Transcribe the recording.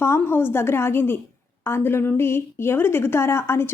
Farm house దగ్గర ఆగింది. అందులో నుండి ఎవరు దిగుతారా అని.